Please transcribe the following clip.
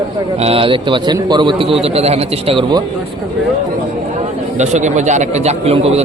দেখতে পাচ্ছেন। পরবর্তী কবুতরটা দেখানোর চেষ্টা করব দর্শক। এরপর যে আরেকটা জাক পিলং কবুতর।